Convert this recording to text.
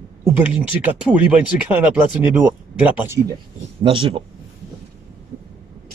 U Berlińczyka, pół Libańczyka na placu nie było. Drapać idę. Na żywo.